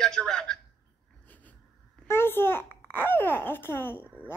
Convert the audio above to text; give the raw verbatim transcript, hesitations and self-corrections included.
Got your rabbit.